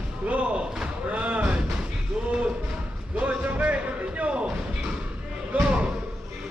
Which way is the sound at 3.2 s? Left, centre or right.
Right.